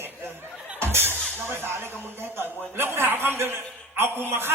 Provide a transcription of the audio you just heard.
เลยแล้วภาษาอะไรกับมึงจะให้ต่อยมวย แล้วกูถามคำเดียวเนี่ยเอากูมาฆ่า